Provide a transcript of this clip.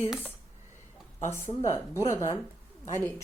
Biz aslında buradan hani.